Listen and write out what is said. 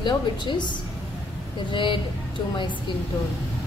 Which is red to my skin tone.